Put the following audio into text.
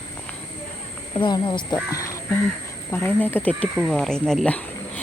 അതാണ് അവസ്ഥ. അപ്പം പറയുന്നതൊക്കെ തെറ്റിപ്പോവുക പറയുന്നതെല്ലാം.